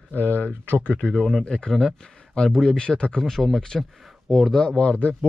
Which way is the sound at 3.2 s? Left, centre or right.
Centre.